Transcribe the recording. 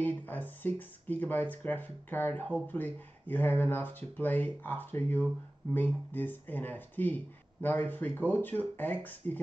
Need a 6 gigabytes graphic card. Hopefully you have enough to play after you mint this NFT. Now if we go to X, you can